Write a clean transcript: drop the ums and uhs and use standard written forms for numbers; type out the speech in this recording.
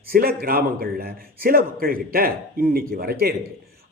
சில கிராமங்களில் சில மக்கள்கிட்ட இன்னைக்கு வரைக்கும் இருக்குது.